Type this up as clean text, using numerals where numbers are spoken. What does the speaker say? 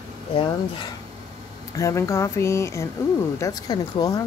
And having coffee, and ooh, that's kind of cool, huh?